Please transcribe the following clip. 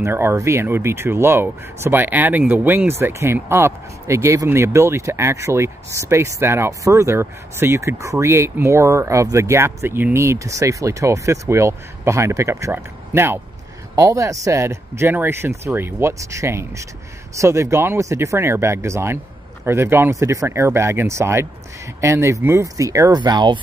Their RV, and it would be too low. So by adding the wings that came up, it gave them the ability to actually space that out further so you could create more of the gap that you need to safely tow a fifth wheel behind a pickup truck. Now, all that said, Generation 3, what's changed? So they've gone with a different airbag design, or they've gone with a different airbag inside, and they've moved the air valve.